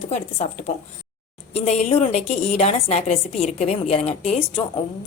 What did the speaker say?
எடுத்து சாப்பிட்டுப்போம். இந்த எள்ளுருண்டைக்கு ஈடான ஸ்நாக் ரெசிபி இருக்கவே முடியாதுங்க. டேஸ்ட்டும்.